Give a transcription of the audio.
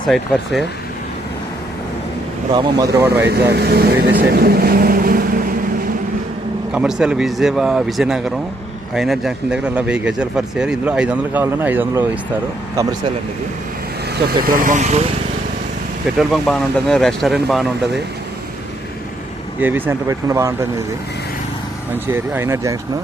Site for sale, Rama Madhurawada, Vizag real estate commercial, Vizianagaram INR junction దగ్గర అలా 1000 గజాలు for sale. ఇందులో 500 కావాలన్నా 500 ఇస్తారు. కమర్షియల్ అండి ఇది. So petrol bunk బాగానే ఉంటుంది, రెస్టారెంట్ బాగానే ఉంటుంది, ఏవీ సెంటర్ పెట్టుకుంటే బాగుంటుంది. ఇది మంచి area, INR junction.